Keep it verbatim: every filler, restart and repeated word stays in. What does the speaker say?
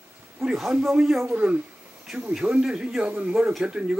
우리 한방의학으로는 지금 현대의학은 뭐라 했더니.